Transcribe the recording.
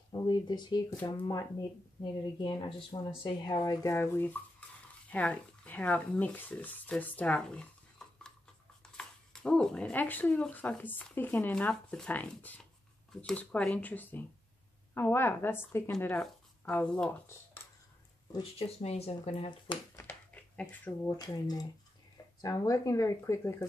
I'll leave this here because I might need it again. I just want to see how I go with how it mixes to start with. Oh, it actually looks like it's thickening up the paint, which is quite interesting. Oh wow, that's thickened it up a lot, which just means I'm going to have to put extra water in there. So I'm working very quickly because